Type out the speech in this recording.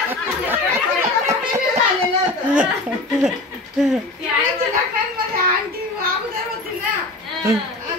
झालेलं होतं. लग्नांमध्ये आंटी अगोदर होती ना.